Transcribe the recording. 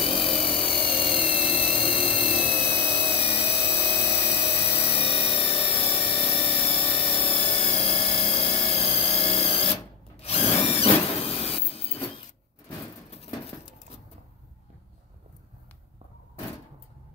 (no speech)